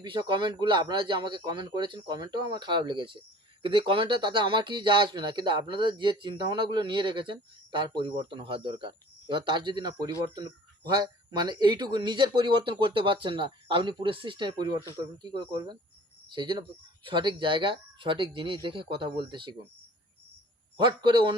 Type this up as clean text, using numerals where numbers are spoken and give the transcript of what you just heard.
বিষয় কমেন্টগুলো আপনারা যে আমাকে কমেন্ট করেছেন, কমেন্টটাও আমার খারাপ লেগেছে, কিন্তু এই কমেন্টটা তাতে আমার কি যা আসবে না, কিন্তু আপনারা যে চিন্তাভাবনাগুলো নিয়ে রেখেছেন তার পরিবর্তন হওয়ার দরকার। এবার তার যদি না পরিবর্তন হয়, মানে এইটুকু নিজের পরিবর্তন করতে পারছেন না, আপনি পুরো সিস্টেমের পরিবর্তন করবেন কী করে করবেন? সেই জন্য সঠিক জায়গা সঠিক জিনিস দেখে কথা বলতে শিখুন। হট করে অন্য।